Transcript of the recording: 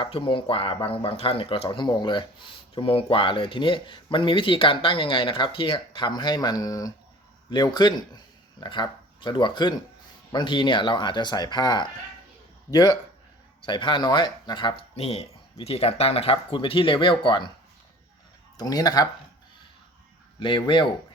ชั่วโมงกว่าบางท่านเนี่ยก็2ชั่วโมงเลย ชั่วโมงกว่าเลย ทีนี้มันมีวิธีการตั้งยังไงนะครับ ที่ทำให้มัน เร็วขึ้น นะครับ สะดวกขึ้น บางทีเนี่ยเราอาจจะใส่ผ้า เยอะ ใส่ผ้าน้อยนะครับ นี่วิธีการตั้งนะครับ คุณไปที่เลเวลก่อน ตรงนี้นะครับ เลเวล